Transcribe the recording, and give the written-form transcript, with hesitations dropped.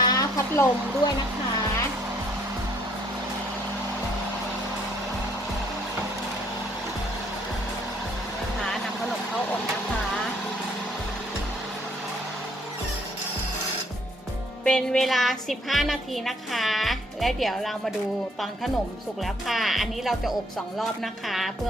พัดลมด้วยนะคะ นะคะนำขนมเข้าอบนะคะ เป็นเวลา 15 นาทีนะคะ และเดี๋ยวเรามาดูตอนขนมสุกแล้วค่ะ อันนี้เราจะอบ2รอบนะคะเพื่อ